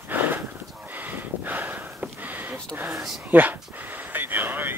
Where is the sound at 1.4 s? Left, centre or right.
Right.